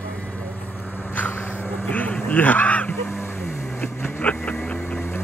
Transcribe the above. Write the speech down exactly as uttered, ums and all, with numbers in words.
Yeah.